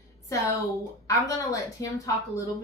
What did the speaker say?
So I'm going to let Tim talk a little bit.